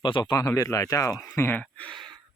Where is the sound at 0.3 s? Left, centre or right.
Left.